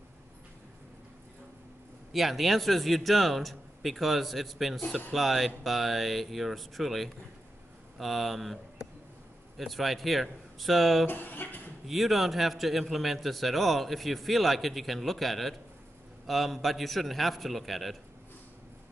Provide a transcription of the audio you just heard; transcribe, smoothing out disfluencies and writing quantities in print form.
Yeah, the answer is you don't, because it's been supplied by yours truly. It's right here. So you don't have to implement this at all. If you feel like it, you can look at it, but you shouldn't have to look at it.